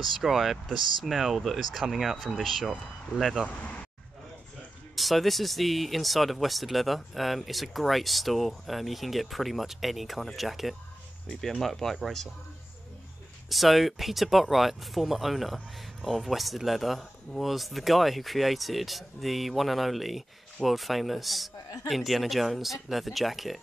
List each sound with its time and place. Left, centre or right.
0.2 s speech: centre
3.4 s speech: left
4.9 s speech: centre
11.2 s speech: centre
13.5 s speech: centre